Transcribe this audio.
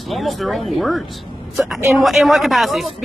Use their own words. So in what capacity?